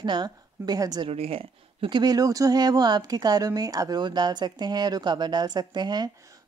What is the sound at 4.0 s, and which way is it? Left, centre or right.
Speech, right.